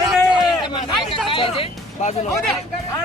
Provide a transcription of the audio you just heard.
बाजूला.